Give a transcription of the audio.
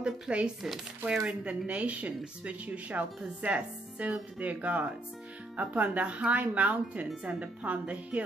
The places wherein the nations which you shall possess served their gods, upon the high mountains and upon the hills.